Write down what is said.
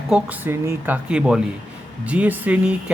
একক শ্রেণী কাকে বলে? যে শ্রেণী।